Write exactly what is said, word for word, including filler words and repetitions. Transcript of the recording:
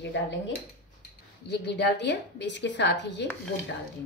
ये डालेंगे, ये घी डाल दिया, इसके साथ ही ये गुड़ डाल देंगे।